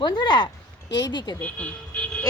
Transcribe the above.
বন্ধুরা, এই দিকে দেখুন।